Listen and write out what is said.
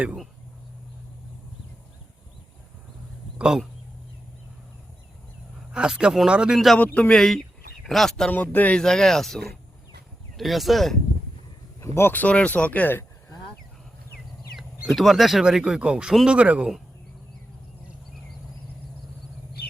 কও, আজকে 15 দিন যাবত তুমি এই রাস্তার মধ্যে এই জায়গায় আছো, ঠিক আছে? বক্সরের শখে। তোমার দেশের বাড়ি কই কও, সুন্দর করে কও।